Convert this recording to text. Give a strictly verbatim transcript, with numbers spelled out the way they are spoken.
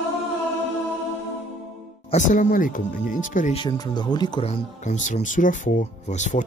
Assalamu alaikum, and your inspiration from the Holy Quran comes from Surah four, verse forty.